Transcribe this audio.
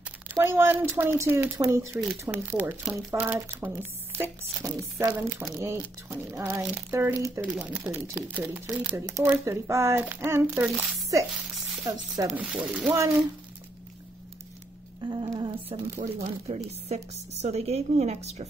21, 22, 23, 24, 25, 26, 27, 28, 29, 30, 31, 32, 33, 34, 35, and 36 of 741. 741, 36. So they gave me an extra